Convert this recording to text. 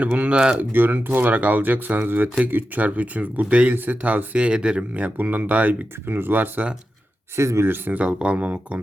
Bunu da görüntü olarak alacaksanız ve tek 3x3'ünüz bu değilse tavsiye ederim. Yani bundan daha iyi bir küpünüz varsa siz bilirsiniz alıp almamak konusunda.